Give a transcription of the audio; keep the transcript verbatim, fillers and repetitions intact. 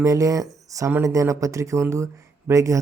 ಮೇಲೆ ಸಾಮಾನ್ಯ ಜ್ಞಾನ ಪತ್ರಿಕೆ ಒಂದು ಬೆಳಗ್ಗೆ.